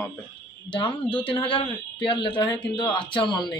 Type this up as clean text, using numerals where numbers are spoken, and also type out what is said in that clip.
दाम 2-3 हज़ार पेयर लेता है, किंतु अच्छा माल नहीं।